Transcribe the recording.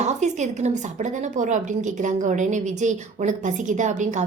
ஆஃபீஸ்க்கு எதுக்கு, நம்ம சாப்பிட தானே போகிறோம் அப்படின்னு கேட்குறாங்க. உடனே விஜய் உனக்கு பசிக்குதா அப்படின்னு.